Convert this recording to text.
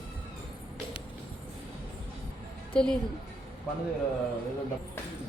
తెలీదు. పన్ను దగ్గర ఏదో.